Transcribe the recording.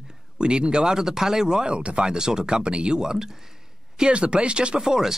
We needn't go out of the Palais Royal to find the sort of company you want. Here's the place just before us.